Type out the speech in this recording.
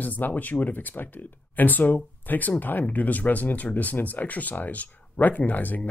It's not what you would have expected. And so take some time to do this resonance or dissonance exercise, recognizing